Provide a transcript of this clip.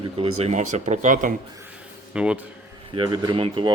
Коли займався прокатом, от, я відремонтував.